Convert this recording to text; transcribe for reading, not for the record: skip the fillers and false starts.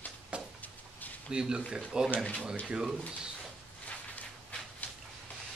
We've looked at organic molecules.